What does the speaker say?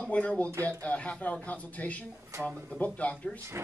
Winner will get a half-hour consultation from the book doctors.